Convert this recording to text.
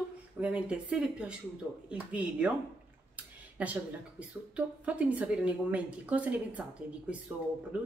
Ovviamente se vi è piaciuto il video lasciate un like qui sotto, fatemi sapere nei commenti cosa ne pensate di questo prodotto.